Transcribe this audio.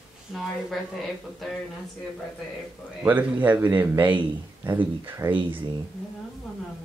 No, your birthday April 3rd, and I see your birthday April 8th. What if you have it in May? That'd be crazy. Yeah, I don't know.